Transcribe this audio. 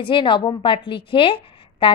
পেজে নবম পাঠ লিখে তার।